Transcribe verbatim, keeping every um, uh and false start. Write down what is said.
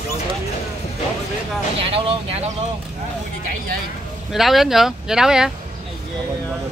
Nhà đâu luôn, nhà đâu luôn. Mua gì chạy gì? Về đâu vậy anh Nhường? Về đâu vậy?